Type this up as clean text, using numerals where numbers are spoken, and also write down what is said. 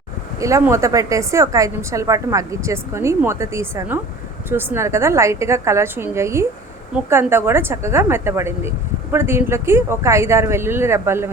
ఇలా మూత పెట్టేసి ఒక 5 నిమిషాల పాటు మగ్గిచ్చేసుకొని మూత తీసాను. చూస్తున్నారు కదా, లైట్గా కలర్ చేంజ్ అయ్యి ముక్క అంతా కూడా చక్కగా మెత్తబడింది. ఇప్పుడు దీంట్లోకి ఒక 5-6 వెల్లుల్లి రెబ్బలు.